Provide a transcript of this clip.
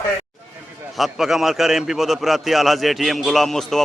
হাতপাখা marker MP পদপ্রার্থী আলহাজ ATM Golam Mostafa.